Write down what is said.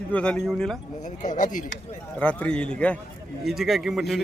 किती दिवस झाली येऊन? रात्री. रात्री येईल काय? हिची काय किंमत ठेवली?